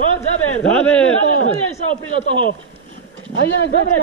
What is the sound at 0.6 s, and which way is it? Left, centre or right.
Speech, centre.